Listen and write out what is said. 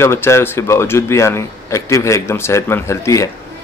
का बच्चा है, उसके बावजूद भी यानी एक्टिव है, एकदम सेहतमंद हेल्थी है।